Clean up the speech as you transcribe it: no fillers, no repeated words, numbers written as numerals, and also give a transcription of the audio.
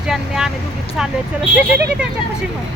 ज्यांनी आम्ही दोघी चाललोय. चलो, पिशवी दे की त्यांच्यापाशी मग.